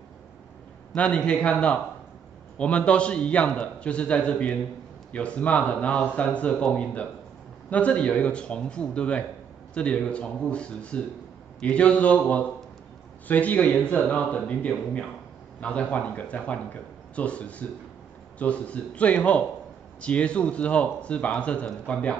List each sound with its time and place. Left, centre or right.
0.9 s speech: centre